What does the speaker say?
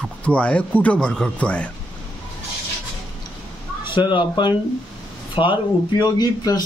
चुकतो आहे, कुठं भरकटतो आहे? सर, आपण फार उपयोगी प्रश्न.